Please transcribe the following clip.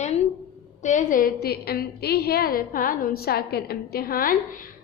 M ते ज़ेर ती इम्ती, हे अलिफ हा नून साकिन इम्तिहान।